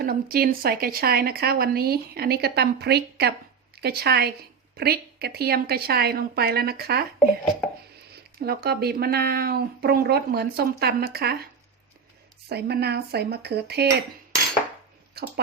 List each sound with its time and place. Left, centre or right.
0.0 s a woman's voice: right
8.4 s a woman's voice: right
12.5 s a woman's voice: right